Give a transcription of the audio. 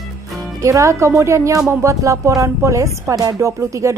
Ira kemudiannya membuat laporan polis pada 23